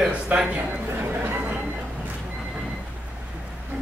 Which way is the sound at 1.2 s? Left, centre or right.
Right.